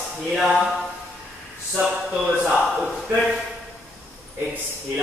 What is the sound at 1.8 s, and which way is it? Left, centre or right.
Speech, centre.